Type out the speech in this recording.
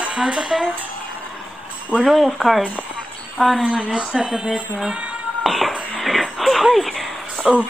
Cards up there? Where do I have cards? Oh, no, that's separate bedroom. Like, oh.